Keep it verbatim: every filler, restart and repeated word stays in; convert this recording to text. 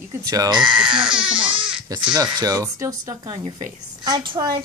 You could Joe. It's not gonna come off. That's enough, Joe. It's still stuck on your face. I tried.